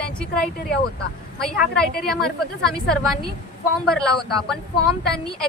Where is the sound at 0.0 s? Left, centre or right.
Centre.